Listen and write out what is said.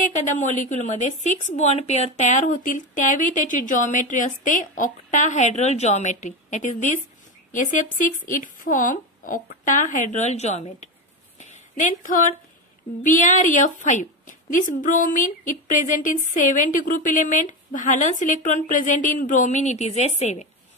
एखाद्या मॉलिक्युलमध्ये six bond pair तयार होतील, त्यावेळी त्याची geometry असते octahedral geometry. That is, this SF6, it form octahedral geometry. Then third, BrF5. This bromine, it present in 70 group element. Valence electron present in bromine, it is a 7.